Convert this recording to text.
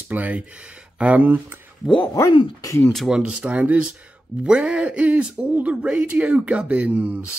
Display. What I'm keen to understand is, where is all the radio gubbins?